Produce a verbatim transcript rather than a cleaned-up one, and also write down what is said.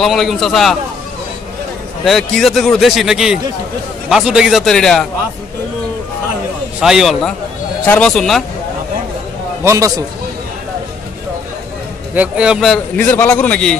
আসসালামু আলাইকুম চাচা, এটা কি জাতের গরু, দেশি নাকি? বাছুরটা কি জাতের এটা? শাহিওয়াল না? সার বাছুর না বন বাছুর? আপনার নিজের পালা গরু নাকি?